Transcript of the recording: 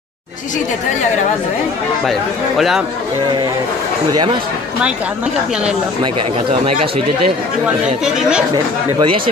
Sí, te estoy ya grabando, ¿eh? Vale. Hola, ¿cómo te llamas? Maica, Maica Pianello. Maica, encantado, Maica, soy Tete. Igualmente, dime. ¿Me podías